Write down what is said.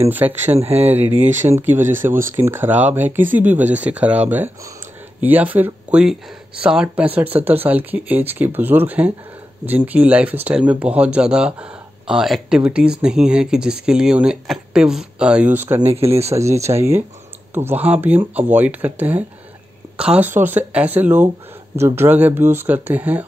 Infection है, radiation की वजह से वो स्किन ख़राब है, किसी भी वजह से ख़राब है, या फिर कोई 60, 65, 70 साल की एज के बुज़ुर्ग हैं जिनकी लाइफ स्टाइल में बहुत ज़्यादा एक्टिविटीज़ नहीं है कि जिसके लिए उन्हें एक्टिव यूज़ करने के लिए सर्जरी चाहिए, तो वहाँ भी हम अवॉइड करते हैं। ख़ास तौर से ऐसे लोग जो ड्रग अब्यूज़ करते हैं।